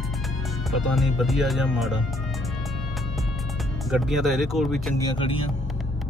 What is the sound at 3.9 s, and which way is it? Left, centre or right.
Speech, centre.